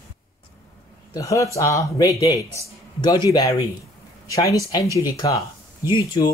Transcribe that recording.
The herbs are red dates, goji berry, Chinese angelica, yuzhu,